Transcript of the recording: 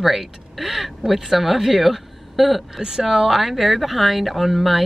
With some of you. So I'm very behind on my